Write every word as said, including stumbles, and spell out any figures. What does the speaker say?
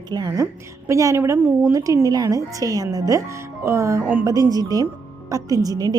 ാണ്. അപ്പോൾ ഞാനിവിടെ മൂന്ന് ടിന്നിലാണ് ചെയ്യുന്നത്, ഒമ്പത് ഇഞ്ചിന്റെയും പത്തിഞ്ചിന്റെയും.